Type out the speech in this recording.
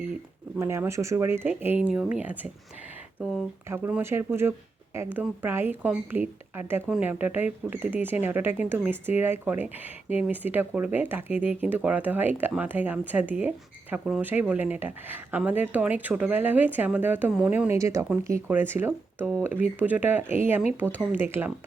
মানে আমার শ্বশুরবাড়িতে এই নিয়মই আছে। তো ঠাকুরমশাইয়ের পুজো একদম প্রায় কমপ্লিট। আর দেখো ন্যাওটাটাই পুঁতে দিয়েছে, ন্যাওটাটা কিন্তু মিস্ত্রিরাই করে, যে মিস্ত্রিটা করবে তাকে দিয়ে কিন্তু করাতে হয় মাথায় গামছা দিয়ে। ঠাকুরমশাই বললেন এটা। আমাদের তো অনেক ছোটোবেলা হয়েছে, আমাদের অত মনেও নেই যে তখন কী করেছিল। তো ভিত পুজোটা এই আমি প্রথম দেখলাম।